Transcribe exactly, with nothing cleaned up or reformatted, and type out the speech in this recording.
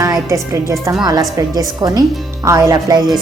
అయితే స్ప్రెడ్ చేస్తామో అలా స్ప్రెడ్ చేసుకొని ఆయిల్ అప్లై చేసి.